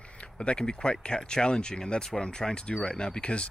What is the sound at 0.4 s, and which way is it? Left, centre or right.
Speech, centre.